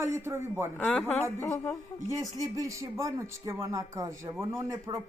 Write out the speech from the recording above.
Літрові баночки. Вона більш, якщо більші баночки, вона каже, воно не.